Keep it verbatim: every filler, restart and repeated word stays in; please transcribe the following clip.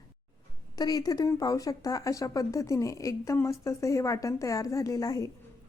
तर इथे तुम्ही पाहू शकता, अशा पद्धतीने एकदम मस्त असं हे वाटण तयार झालेलं आहे.